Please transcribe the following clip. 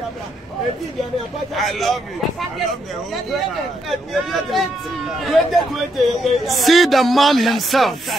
I love it. I love the whole See the man himself.